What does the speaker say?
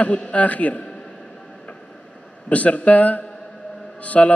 Akhir beserta.